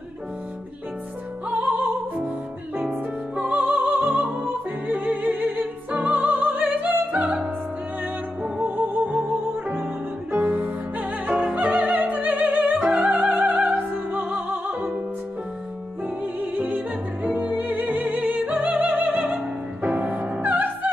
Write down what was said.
Blitzt auf im Zeitentanz der Uhren, erhellt die Hauswand, übertrieben.